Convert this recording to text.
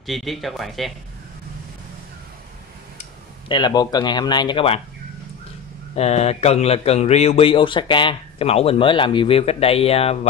Chi tiết cho các bạn xem. Đây là bộ cần ngày hôm nay nha các bạn. Cần là cần Ryobi Osaka, cái mẫu mình mới làm review cách đây.